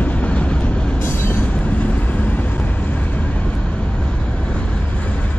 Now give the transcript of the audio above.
(no speech)